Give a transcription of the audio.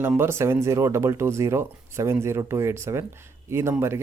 Number 7022070287. ಈ ನಂಬರ್ಗೆ.